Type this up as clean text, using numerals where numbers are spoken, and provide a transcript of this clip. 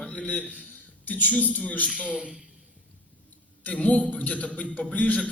Или ты чувствуешь, что ты мог бы где-то быть поближе к